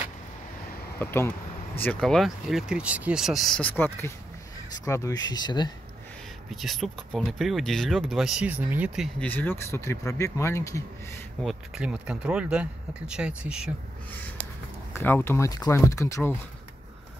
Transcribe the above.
Потом зеркала электрические со складкой, складывающиеся, да? Пятиступка, полный привод, дизелек 2C, знаменитый дизелек, 103 пробег, маленький. Вот, климат-контроль, да, отличается еще. Automatic Climate Control.